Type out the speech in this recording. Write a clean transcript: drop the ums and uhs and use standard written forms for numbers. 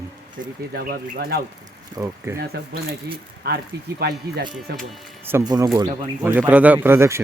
तरी ते दबा बिबा लावतो. आणि सबन अशी आरतीची पालखी जाते सबन. संपूर्ण गोल. सबन गोल म्हणजे पालखी. प्रदक्षिणा.